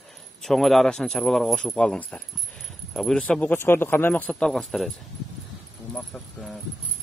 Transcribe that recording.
чоң эле арашан чарбаларга кошулуп калдыңыздар. Буюрса, бул кочкорду кандай максатта алгансыздар өзү? Бул максат.